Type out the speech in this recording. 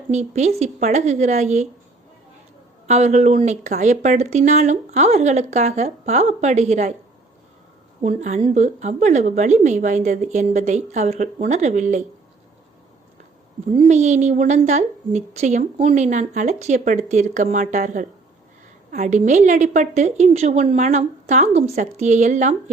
நீ பேசி பழகுகிறாயே. அவர்கள் உன்னை காயப்படுத்தினாலும் அவர்களுக்காக பாவப்படுகிறாய். உன் அன்பு அவ்வளவு வலிமை வாய்ந்தது என்பதை அவர்கள் உணரவில்லை. உண்மையை நீ உணர்ந்தால் நிச்சயம் உன்னை நான் அலட்சியப்படுத்தியிருக்க மாட்டார்கள். அடிமேல் அடிபட்டு இன்று உன் மனம் தாங்கும் சக்தியையெல்லாம்